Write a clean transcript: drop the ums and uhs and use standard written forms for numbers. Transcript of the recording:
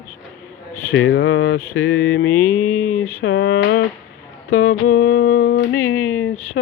সেরা সে মিশাক তব।